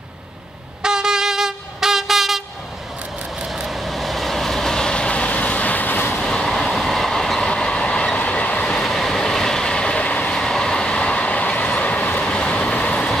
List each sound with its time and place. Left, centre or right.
0.8 s train: centre
3.4 s vehicle: centre; by 6.1 s left
6.2 s train: centre; by 8.6 s left
8.8 s train: centre; by 10.3 s left
10.3 s train: centre; by 12.3 s left
12.3 s vehicle: left